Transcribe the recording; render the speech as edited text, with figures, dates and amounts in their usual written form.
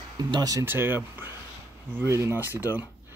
Nice interior, really nicely done.